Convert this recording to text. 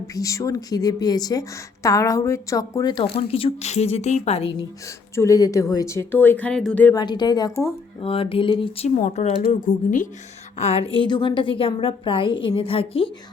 ভীষণ খিদে পেয়েছে, তাড়াহুড়োর চক্করে তখন কিছু খেয়ে যেতেই পারিনি, চলে যেতে হয়েছে। তো এখানে দুধের বাটিটাই দেখো ঢেলে নিচ্ছি মটর আলুর ঘুগনি। আর এই দোকানটা থেকে আমরা প্রায় এনে থাকি।